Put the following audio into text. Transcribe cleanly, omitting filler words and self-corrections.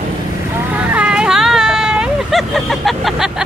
Hi, hi.